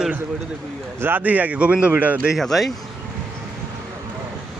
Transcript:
যা দেখি আগে গোবিন্দ ভিড়া দেখা যায়।